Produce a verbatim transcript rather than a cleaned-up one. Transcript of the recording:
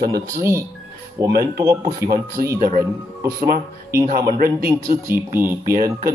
的自义。我们多不喜欢自义的人，不是吗？因他们认定自己比别人更。